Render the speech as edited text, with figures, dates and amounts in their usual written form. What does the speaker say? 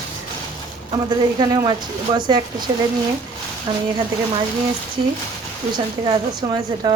আমাদের এইখানেও মাছ বসে একটা ছেলে নিয়ে, আমি এখান থেকে মাছ নিয়ে এসেছি টিউশন থেকে আসার সময়, সেটাও।